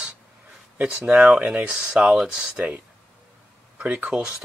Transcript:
It's now in a solid state. Pretty cool stuff.